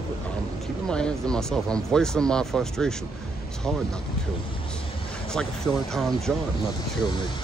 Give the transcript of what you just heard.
I'm keeping my hands to myself. I'm voicing my frustration. It's hard not to kill niggas. It's like a full-time job not to kill niggas.